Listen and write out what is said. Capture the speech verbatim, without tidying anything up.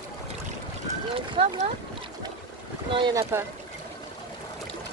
Il y a un crabe là? Non, il n'y en a pas.